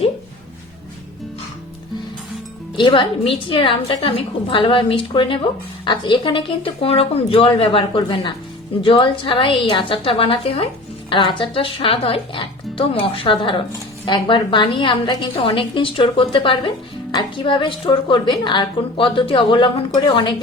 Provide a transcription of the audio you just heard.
এবার মিচড়ি আর আমটাকে আমি খুব ভালোভাবে মিক্সড করে নেব। আর এখানে কিন্তু কোনো রকম জল ব্যবহার করবেন না, জল ছাড়াই এই আচারটা বানাতে হয়। আর আচারটার স্বাদ হয় একদম অসাধারণ। একবার বানিয়ে আমরা কিন্তু অনেকদিন স্টোর করতে পারবেন। আর কিভাবে স্টোর করবেন আর কোন পদ্ধতি অবলম্বন করে অনেক।